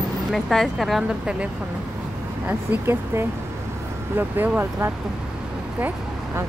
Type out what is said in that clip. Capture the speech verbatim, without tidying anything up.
Me está descargando el teléfono. Así que este lo veo al rato. ¿Ok?